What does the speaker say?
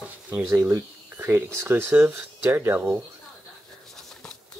Here's a Loot Crate exclusive, Daredevil.